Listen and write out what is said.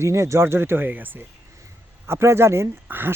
ঋণে জর্জরিত হয়ে গেছে। আপনারা জানেন।